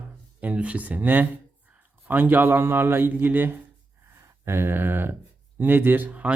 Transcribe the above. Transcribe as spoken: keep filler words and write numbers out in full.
Endüstrisi ne? Hangi alanlarla ilgili? Ee, nedir? Hangi